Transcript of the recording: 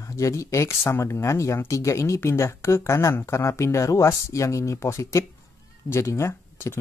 Jadi X sama dengan yang 3 ini pindah ke kanan. Karena pindah ruas, yang ini positif, jadinya